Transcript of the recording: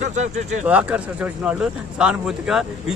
Walkers association వాళ్ళు సానుభూతిగా.